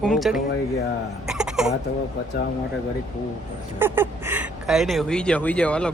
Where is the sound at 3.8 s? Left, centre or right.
Centre.